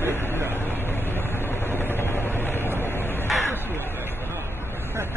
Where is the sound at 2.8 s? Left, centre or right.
Left.